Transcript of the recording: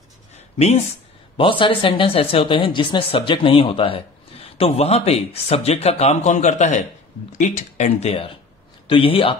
Means बहुत सारे sentence ऐसे होते हैं जिसमें सब्जेक्ट नहीं होता है, तो वहां पे सब्जेक्ट का काम कौन करता है? It and there. तो यही आप।